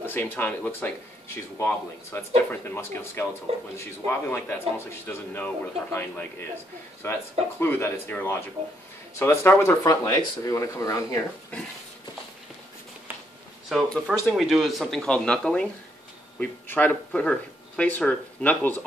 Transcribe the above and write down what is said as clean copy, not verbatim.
At the same time, it looks like she's wobbling. So that's different than musculoskeletal. When she's wobbling like that, it's almost like she doesn't know where her hind leg is. So that's a clue that it's neurological. So let's start with her front legs, if you want to come around here. So the first thing we do is something called knuckling. We try to place her knuckles